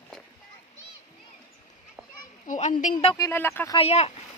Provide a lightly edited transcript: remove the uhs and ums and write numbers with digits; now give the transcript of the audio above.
O, anding daw, kilala ka kaya.